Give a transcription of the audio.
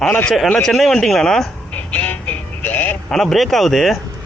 அண்ணா சென்னை வந்துட்டீங்களாண்ணா? அண்ணா break ஆகுது.